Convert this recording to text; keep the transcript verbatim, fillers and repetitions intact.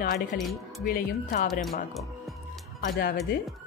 நாடுகளில் விளையும் தாவரமாகும். அதாவது.